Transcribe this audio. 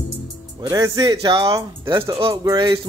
Well, that's it, y'all. That's the upgrades to